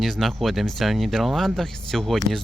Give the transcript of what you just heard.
Знаходимося в Нідерландах. Сьогодні.